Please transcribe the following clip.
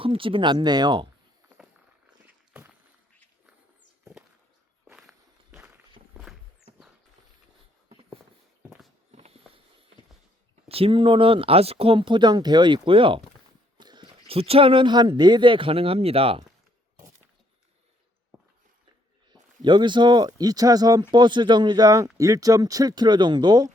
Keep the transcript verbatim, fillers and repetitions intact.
흠집이 났네요. 진로는 아스콘 포장되어 있고요. 주차는 한 네 대 가능합니다. 여기서 이 차선 버스 정류장 일 점 칠 킬로미터 정도,